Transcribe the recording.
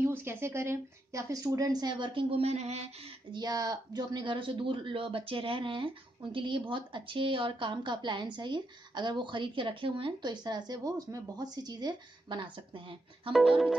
Use कैसे करें, या फिर स्टूडेंट्स हैं, वर्किंग वुमेन हैं, या जो अपने घरों से दूर बच्चे रह रहे हैं, उनके लिए बहुत अच्छे और काम का अप्लायंस है ये। अगर वो ख़रीद के रखे हुए हैं तो इस तरह से वो उसमें बहुत सी चीज़ें बना सकते हैं। हम और भी।